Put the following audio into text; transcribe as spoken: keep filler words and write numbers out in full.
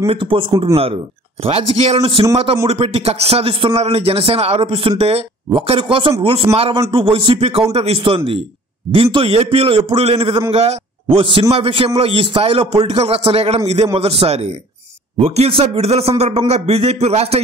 దుమ్మెత్తిపోసుకుంటున్నారు. రాజకీయాలను సినిమాతో ముడిపెట్టి కక్ష సాధిస్తున్నారని జనసేన ఆరోపిస్తుంటే ఒక్కరి కోసం రూల్స్ మారవంటూ వైసీపీ కౌంటర్ ఇస్తోంది. దీంతో ఏపీలో ఎప్పుడూ లేని విధంగా ఓ సినిమా విషయంలో ఈ స్థాయిలో పొలిటికల్ రచ్చరేగడం ఇదే మొదటిసారి. వకీల్ సాబ్ విడుదల సందర్భంగా బీజేపీ రాష్ట్ర